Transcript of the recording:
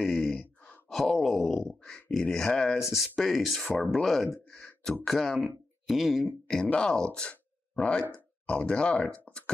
Hollow. It has space for blood to come in and out, right, of the heart.